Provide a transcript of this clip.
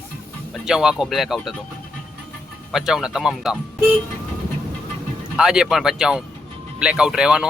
ભચાઉ આખો બ્લેકઆઉટ હતો, ભચાઉના તમામ ગામ. આજે પણ ભચાઉ બ્લેકઆઉટ રહેવાનો.